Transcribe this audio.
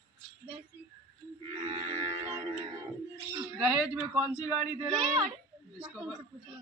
वैसे दहेज में कौन सी गाड़ी दे रहे हैं? डिस्कवर।